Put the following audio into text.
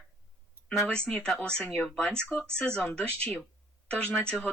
Навесні та осенью в Бансько сезон дощів. Тож на цього.